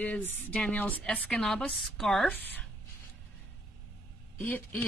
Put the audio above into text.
Is Danielle's Escanaba scarf. It